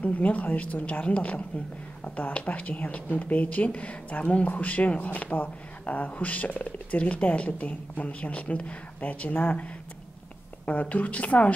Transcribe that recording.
1267 хүн одоо албан хаагчийн хяналтанд байж байна. За мөн хөршийн холбоо, хөрш зэргэлдээ айлуудын мөн хяналтанд байж байна. Түргэвчилсэн.